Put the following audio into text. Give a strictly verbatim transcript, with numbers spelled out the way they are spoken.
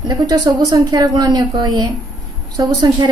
ଦେଖୁଛ, ସବୁ ସଂଖ୍ୟାର ଗୁଣନୀୟକ ଇଏ ସବୁ ସଂଖ୍ୟାରେ।